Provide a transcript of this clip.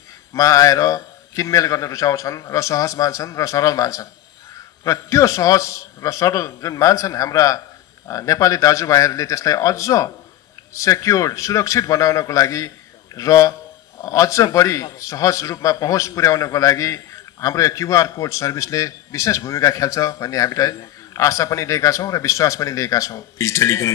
मा आएर किनमेल गर्न रुचाउँछन् र सहज मान्छन् र सरल मान्छन्। र त्यो सहज र सरल जुन मान्छन् हाम्रा नेपाली दाजुभाइहरूले, त्यसलाई अझ सेक्योर्ड, सुरक्षित बनाउनको लागि र अझ बढी सहज रूपमा पहुँच पुर्याउनको लागि हाम्रो यो क्युआर कोड सर्भिसले विशेष भूमिका खेल्छ भन्ने हामीलाई आशा पनि लिएका छौँ र विश्वास पनि लिएका छौँ। Digital economy.